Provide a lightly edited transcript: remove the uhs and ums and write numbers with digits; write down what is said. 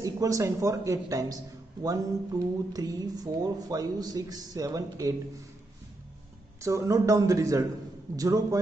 Equal sign for 8 times. 1, 2, 3, 4, 5, 6, 7, 8. So note down the result. 0.